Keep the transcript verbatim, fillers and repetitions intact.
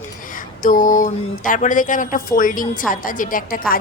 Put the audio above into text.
তো তারপরে দেখলাম একটা ফোল্ডিং ছাতা, যেটা একটা কাজ।